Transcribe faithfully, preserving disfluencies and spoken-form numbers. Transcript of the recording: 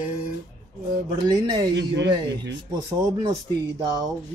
Vrline i ove sposobnosti da.